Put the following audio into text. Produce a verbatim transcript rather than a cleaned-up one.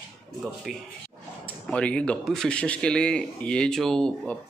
गप्पी। और ये गप्पी फिशेस के लिए ये जो।